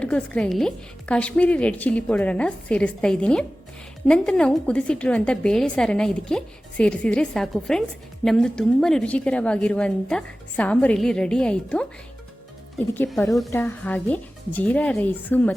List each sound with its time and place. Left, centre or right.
0.0 s a woman's voice: centre
12.9 s a woman's voice: centre